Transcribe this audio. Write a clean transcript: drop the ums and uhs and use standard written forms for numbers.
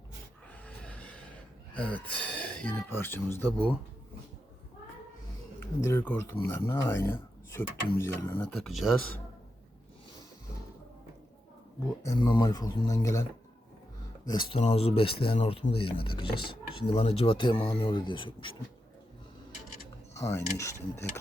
Evet, yeni parçamız da bu. Direkt hortumlarını aynı söktüğümüz yerlerine takacağız. Bu emme manifoldundan gelen Westinghouse'u besleyen hortumu da yerine takacağız. Şimdi bana civataya mani oluyor diye sökmüştüm. Aynı işlemi tekrar.